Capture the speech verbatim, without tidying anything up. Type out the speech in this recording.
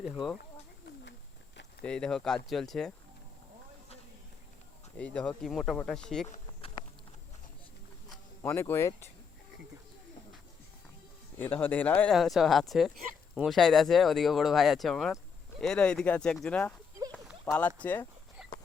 দেখো, এই দেখো কাজ চলছে। এই দেখো কি মোটা মোটা শিক, অনেক ওয়েট। এ দেখো, দেখে নাও, এই দেখো সব আছে, মশাই আছে, ওদিকে বড় ভাই আছে আমার। এই দেখো এদিকে আছে একজনা পালাচ্ছে।